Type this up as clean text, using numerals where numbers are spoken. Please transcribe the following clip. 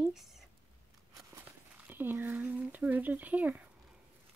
And rooted hair.